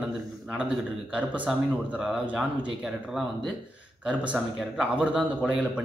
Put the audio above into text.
நடந்துக்கிட்டு இருக்குது. கருப்பசாமின்னு ஒருத்தர், அதாவது ஜான் விஜய் கேரக்டர் தான் வந்து கருப்பசாமி கேரக்டர், அவர் தான் அந்த கொலைகளை பண்ணி.